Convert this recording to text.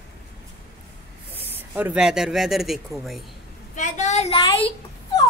और वेदर देखो भाई, वेदर लाइक।